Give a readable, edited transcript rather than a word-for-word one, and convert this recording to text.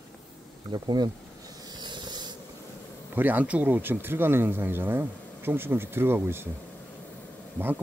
이제 보면 벌이 안쪽으로 지금 들어가는 현상이잖아요. 조금씩 조금씩 들어가고 있어요.